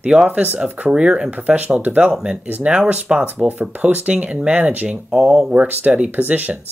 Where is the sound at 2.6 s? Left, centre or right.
Right.